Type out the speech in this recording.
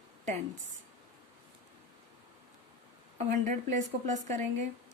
Tense. अब 100 place को plus करेंगे।